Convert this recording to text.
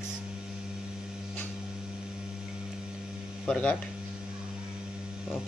Forgot.